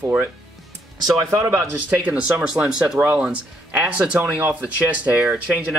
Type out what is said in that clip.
For it. So I thought about just taking the SummerSlam Seth Rollins, acetoning off the chest hair, changing